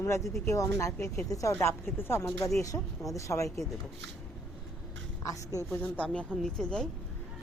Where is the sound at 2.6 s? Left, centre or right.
Left.